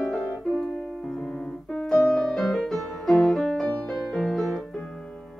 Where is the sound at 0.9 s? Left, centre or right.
Centre.